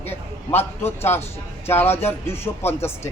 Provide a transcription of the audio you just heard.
মাত্র 4250 টাকা।